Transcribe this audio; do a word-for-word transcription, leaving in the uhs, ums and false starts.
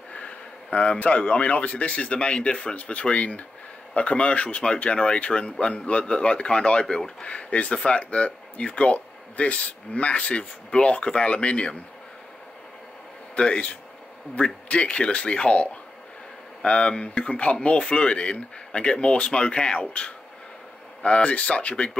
Um, so, I mean, obviously this is the main difference between a commercial smoke generator and, and like the kind I build, is the fact that you've got this massive block of aluminium that is ridiculously hot. Um, you can pump more fluid in and get more smoke out. Uh, because it's such a big